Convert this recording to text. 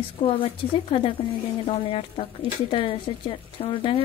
इसको अब अच्छे से खदकने देंगे 2 मिनट तक, इसी तरह से छोड़ देंगे।